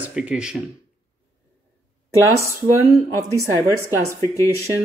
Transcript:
Classification. Class 1 of the Siebert's classification